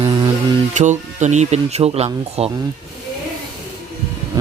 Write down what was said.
โช้คตัวนี้เป็นโช้คหลังของ